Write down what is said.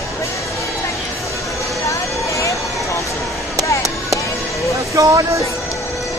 Thompson. Let's go, Honors.